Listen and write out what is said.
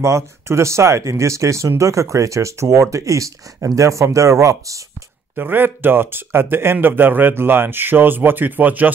Out to the side, in this case Sundakka craters toward the east, and then from there erupts. The red dot at the end of that red line shows what it was just